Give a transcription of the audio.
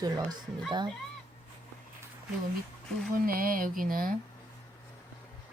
넣었습니다. 그리고 밑부분에 여기는.